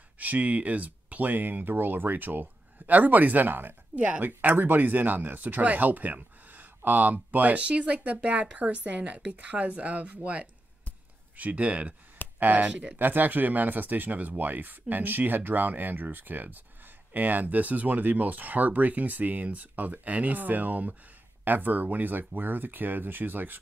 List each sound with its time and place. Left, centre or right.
0.2 s speech: right
3.9 s speech: right
12.6 s speech: right
12.9 s speech: right